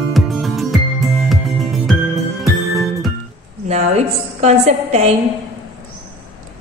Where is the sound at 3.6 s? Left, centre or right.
Right.